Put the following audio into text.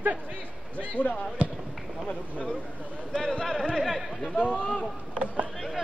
Ze spoda. Máme dobře.